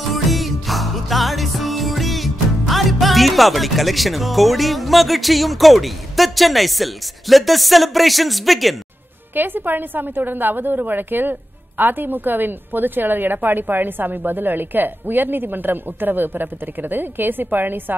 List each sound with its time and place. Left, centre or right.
0.1 s music: centre
9.3 s a woman's voice: right